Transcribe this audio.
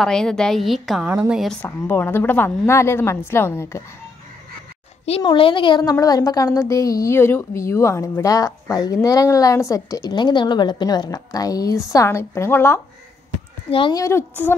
പറയുന്നത് ഈ കാണുന്ന ഈ ഒരു സംഭവമാണ്. അതിവിടെ വന്നാലേ അത് മനസ്സിലാവും നിങ്ങൾക്ക്. ഈ മുളയിൽ നിന്ന് കയറി നമ്മൾ വരുമ്പോൾ കാണുന്നത് ഈ ഒരു വ്യൂ ആണ്. ഇവിടെ വൈകുന്നേരങ്ങളിലാണ് സെറ്റ്, ഇല്ലെങ്കിൽ നിങ്ങൾ വെളുപ്പിന് വരണം. നൈസാണ്, ഇപ്പോഴും കൊള്ളാം. ഞാൻ ഈ ഒരു ഉച്ച